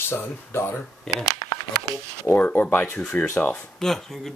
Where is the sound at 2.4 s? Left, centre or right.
Left.